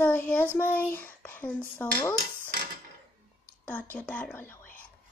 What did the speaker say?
So here's my pencils. Dot your that roll away.